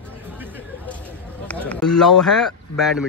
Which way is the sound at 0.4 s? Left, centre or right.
Centre.